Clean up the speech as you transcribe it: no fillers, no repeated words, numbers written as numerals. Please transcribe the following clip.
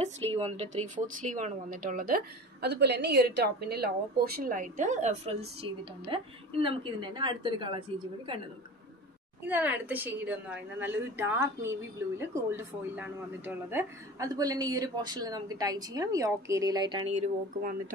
Sleeve വന്നിട്ട് 3/4 sleeve ആണ് വന്നിട്ടുള്ളത്. അതുപോലെ തന്നെ ഈ ഒരു ടോപ്പിന്റെ ലോവർ പോർഷനിലായിട്ട് ഫ്രിൽസ് ചെയ്തിട്ടുണ്ട്. ഇനി നമുക്ക് ഇതിന്റെ തന്നെ അടുത്തൊരു കളർ ചേഞ്ച് കൂടി കണ്ടു നോക്കാം. ഇതാണ് അടുത്ത ഷെയ്ഡ് എന്ന് പറയുന്നത്. നല്ലൊരു ഡാർക്ക് നേവി ബ്ലൂവിൽ ഗോൾഡ് ഫോയിലാണ് വന്നിട്ടുള്ളത്. അതുപോലെ തന്നെ ഈ ഒരു പോർഷനിൽ നമുക്ക് ടൈ ചെയ്യാം. യോക്ക് ഏരിയയിലായിട്ടാണ് ഈ ഒരു വർക്ക് വന്നിട്ടുള്ളത്.